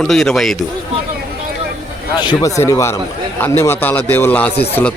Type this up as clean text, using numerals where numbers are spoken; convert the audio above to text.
25 శుభ శనివారం. అన్ని మతాల దేవుళ్ళ ఆశీస్సులతో.